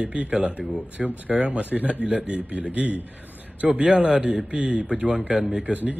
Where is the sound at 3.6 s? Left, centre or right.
Right.